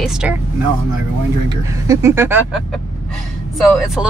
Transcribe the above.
Taster? No, I'm not even a wine drinker. So it's a little